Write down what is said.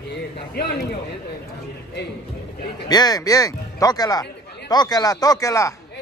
Bien, bien. Tóquela, tóquela, tóquela.